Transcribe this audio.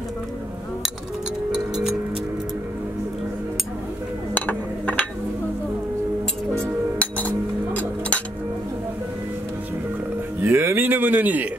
闇の者に。